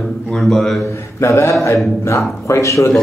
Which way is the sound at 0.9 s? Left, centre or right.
Left.